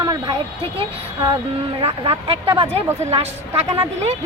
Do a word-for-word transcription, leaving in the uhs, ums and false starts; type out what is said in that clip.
আমার ভাইয়ের থেকে আহ, উম, রা- রাত একটা বাজে বলছে লাশ টাকা না দিলে।